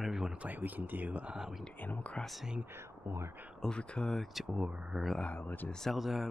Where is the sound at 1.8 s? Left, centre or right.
Left.